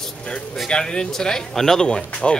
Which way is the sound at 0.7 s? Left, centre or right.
Left.